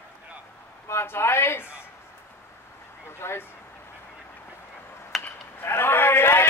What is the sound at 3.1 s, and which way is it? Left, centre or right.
Speech, left.